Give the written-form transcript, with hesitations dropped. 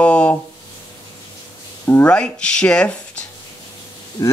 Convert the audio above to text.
Right shift.